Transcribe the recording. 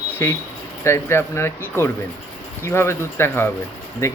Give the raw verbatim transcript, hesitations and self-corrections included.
সেই টাইমটা আপনারা কী করবেন, কীভাবে দুধটা খাওয়াবেন দেখে।